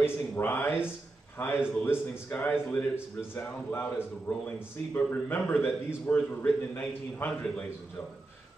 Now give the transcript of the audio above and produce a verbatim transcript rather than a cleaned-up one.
Rise high as the listening skies, let it resound loud as the rolling sea. But remember that these words were written in nineteen hundred, ladies and gentlemen.